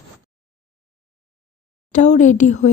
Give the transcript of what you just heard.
এটাও রেডি হয়ে।